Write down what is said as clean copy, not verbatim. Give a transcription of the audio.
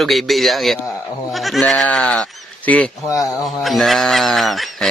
Gaibi siya. Na. Sige. Na.